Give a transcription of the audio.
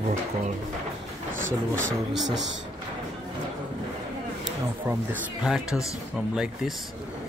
Called silver services from these platters, from like this.